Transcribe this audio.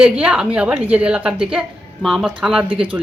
গিয়ে আমি আবার নিজের এলাকার দিকে, আমার থানার দিকে চলে।